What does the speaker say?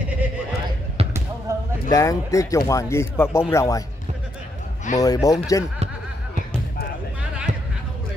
Đáng tiếc cho Hoàng Duy phát bóng ra ngoài. 14-9.